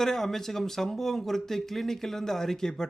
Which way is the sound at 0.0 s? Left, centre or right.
Centre.